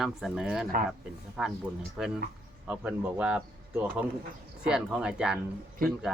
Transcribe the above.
นำเสนอนะครับ เป็นสะพานบุญให้เพิ่นเพราะเพิ่นบอกว่าตัวของเซียนของอาจารย์เพิ่นก็